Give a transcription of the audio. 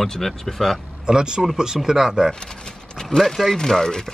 In it, to be fair. And I just want to put something out there. Let Dave know if